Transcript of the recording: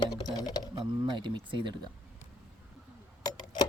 ഞങ്ങൾക്കത് നന്നായിട്ട് മിക്സ് ചെയ്തെടുക്കാം.